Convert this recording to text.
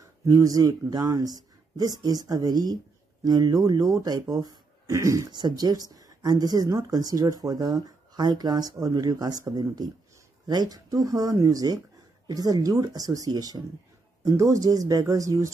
Music, dance, this is a very low type of subjects, and this is not considered for the high class or middle class community, right? To her music, it is a lewd association. In those days, beggars used